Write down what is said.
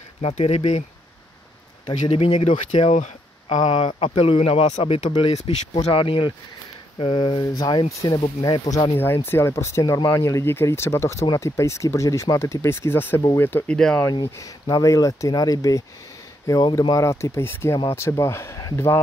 Na ty ryby. Takže kdyby někdo chtěl, a apeluju na vás, aby to byli spíš pořádní zájemci, nebo ne pořádní zájemci, ale prostě normální lidi, kteří třeba to chcou na ty pejsky, protože když máte ty pejsky za sebou, je to ideální na vejlety, na ryby, jo, kdo má rád ty pejsky a má třeba dva.